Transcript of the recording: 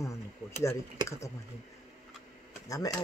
の子、左肩麻痺。ダメ。